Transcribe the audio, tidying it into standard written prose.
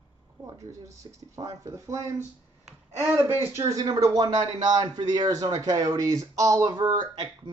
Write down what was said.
Quad jersey to 65 for the Flames. And a base jersey number to 199 for the Arizona Coyotes, Oliver.